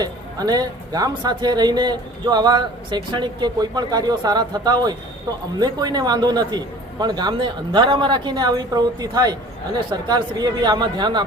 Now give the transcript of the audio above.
અને ગામ સાથે રહીને જો આવા શૈક્ષણિક કે કોઈ પણ કાર્યો સારા થતા હોય તો અમને કોઈને વાંધો નથી, પણ ગામને અંધારામાં રાખીને આવી પ્રવૃત્તિ થાય અને સરકારશ્રીએ બી આમાં ધ્યાન.